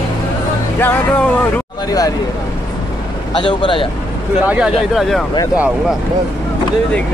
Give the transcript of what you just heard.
क्या तो हमारी बारी है, आजा ऊपर आजा, आगे आजा, इधर आजा। मैं तो आऊंगा। मुझे भी देखना।